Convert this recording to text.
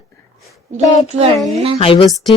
That one. I was still.